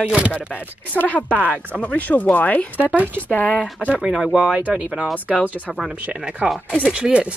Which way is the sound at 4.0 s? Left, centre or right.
Centre.